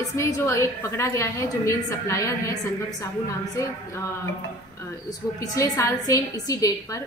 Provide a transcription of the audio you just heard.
इसमें जो एक पकड़ा गया है, जो मेन सप्लायर है संगम साहू नाम से, उसको पिछले साल सेम इसी डेट पर।